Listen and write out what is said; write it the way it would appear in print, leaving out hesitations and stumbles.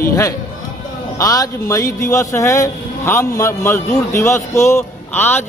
है। आज मई दिवस है। हम मजदूर दिवस को आज।